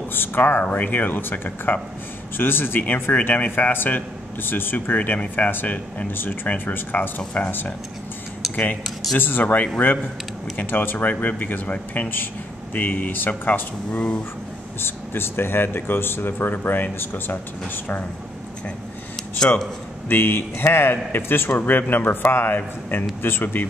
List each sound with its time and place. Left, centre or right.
0.1 s speech: left
2.8 s speech: left
5.5 s speech: left
9.1 s speech: left
10.7 s speech: left
14.8 s speech: left
20.1 s speech: left